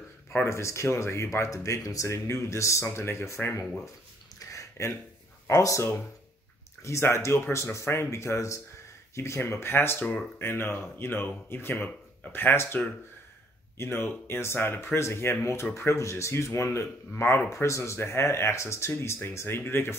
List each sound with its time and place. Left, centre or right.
0.3 s speech: left
4.4 s a sound: left
5.5 s speech: left